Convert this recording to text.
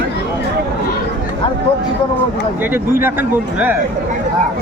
এটা 2 লাখের গরু, হ্যাঁ।